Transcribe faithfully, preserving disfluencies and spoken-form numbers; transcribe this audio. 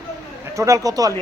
Total কত আলি?